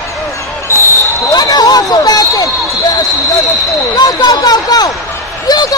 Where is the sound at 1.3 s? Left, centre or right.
Left.